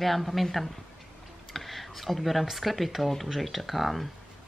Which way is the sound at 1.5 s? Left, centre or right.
Centre.